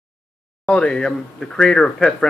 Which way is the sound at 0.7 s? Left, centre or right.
Centre.